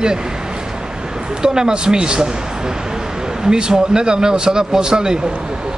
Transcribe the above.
To nema smisla. Mi smo nedavno, evo sada poslali